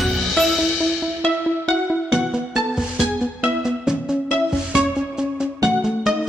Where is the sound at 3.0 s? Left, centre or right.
Centre.